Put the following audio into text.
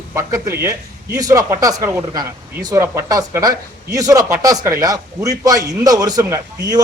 பக்கத்திலேயே ஈஸ்வரா பட்டாசு கடை போட்டிருக்காங்க. ஈஸ்வரா பட்டாசு கடை, ஈஸ்வரா பட்டாசு கடையில குறிப்பா இந்த வருஷம்ங்க.